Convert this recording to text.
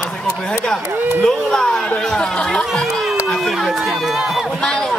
เสียงปรบมือให้กับลูลาด้วยครับ ขึ้นเวทีเลย ขอบคุณมากเลยค่ะ。